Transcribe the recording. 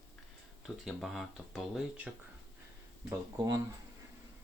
Тут є багато поличок, балкон.